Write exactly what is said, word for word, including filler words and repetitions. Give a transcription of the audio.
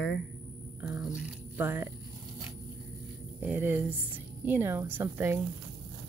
Um, but it is, you know, something.